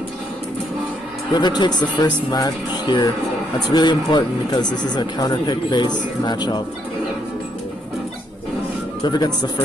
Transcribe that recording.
Whoever takes the first match here, that's really important because this is a counterpick based matchup. Whoever gets the first